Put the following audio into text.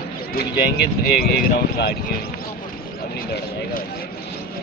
रुक जाएंगे तो एक राउंड काट के अब नहीं दौड़ा जाएगा भाई।